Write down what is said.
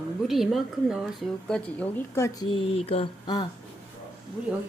물이 이만큼 나왔어요. 여기까지가, 물이 여기.